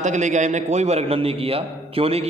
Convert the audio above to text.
तक लेके आए, हमने कोई वर्क डन नहीं किया। क्यों नहीं किया?